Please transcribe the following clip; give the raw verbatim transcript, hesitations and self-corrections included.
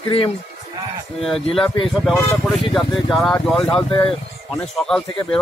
Cream, jalebi এইসব ব্যবস্থা করেছি, যাতে যারা জল ঢালতে অনেক সকাল থেকে বেরো।